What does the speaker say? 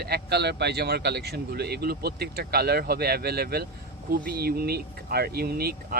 এক কালার পায়জামার কালেকশনগুলো, এগুলো প্রত্যেকটা কালার হবে অ্যাভেলেবেল, খুবই ইউনিক আর ইউনিক।